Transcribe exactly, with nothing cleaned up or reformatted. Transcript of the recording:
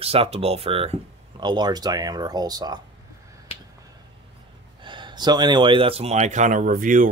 Acceptable for a large diameter hole saw. So anyway, that's my kind of review.